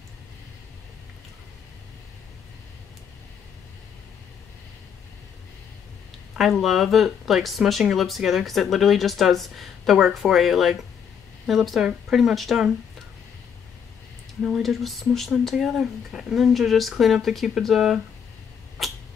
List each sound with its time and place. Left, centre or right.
6.3 s speech: centre
14.4 s speech: centre
18.8 s cat: centre